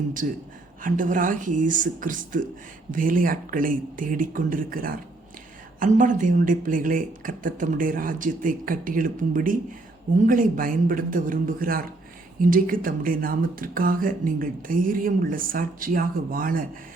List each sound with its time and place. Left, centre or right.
0.8 s speech: right